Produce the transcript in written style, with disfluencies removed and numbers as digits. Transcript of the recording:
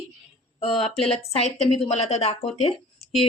आपल्याला साहित्य मी तुम्हाला आता दाखवते. ही.